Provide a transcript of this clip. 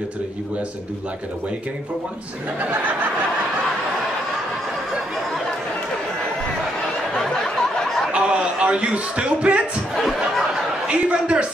To the U.S. and do like an away game for once? Are you stupid? Even their